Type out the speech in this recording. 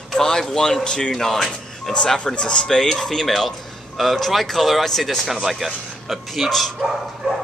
5129. And Saffron is a spayed female. Tricolor, I'd say that's kind of like a peach.